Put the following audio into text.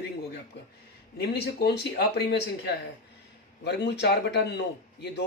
हो गया आपका। निम्न से कौन सी अपरिमेय संख्या है? वर्गमूल 4/9, ये दो।